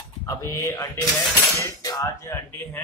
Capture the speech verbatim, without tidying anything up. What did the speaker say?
अब ये अंडे हैं, देखिए आज अंडे हैं।